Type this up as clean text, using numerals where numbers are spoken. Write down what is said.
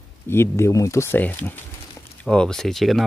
E deu muito certo. Ó, você chega na